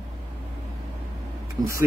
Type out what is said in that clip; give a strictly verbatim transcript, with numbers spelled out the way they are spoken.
M.